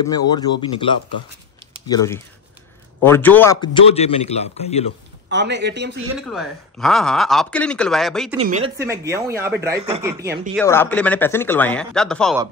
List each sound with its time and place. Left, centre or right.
0.1 s a man's voice: centre
5.3 s speech: right
6.1 s speech: centre
8.4 s speech: centre
10.5 s speech: centre